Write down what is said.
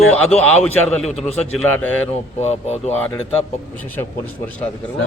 ಅದು ಆ ವಿಚಾರದಲ್ಲಿ ಇವತ್ತು ದಿವಸ ಜಿಲ್ಲಾ ಏನು ಅದು ಆಡಳಿತ, ವಿಶೇಷ ಪೊಲೀಸ್ ವರಿಷ್ಠಾಧಿಕಾರಿಗಳು.